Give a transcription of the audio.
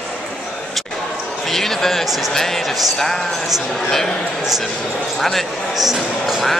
The universe is made of stars and moons and planets and clouds.